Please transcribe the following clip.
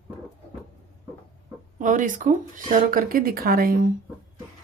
और इसको सर्व करके दिखा रही हूँ।